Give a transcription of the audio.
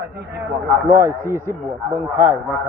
140 บวก เบิ่งท้ายนะคร